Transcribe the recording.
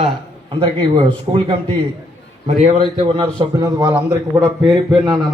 అందరికీ school committee మరి ఎవరైతే ఉన్నారో సభ్యులు వాళ్ళందరికీ కూడా పేరు పేరున.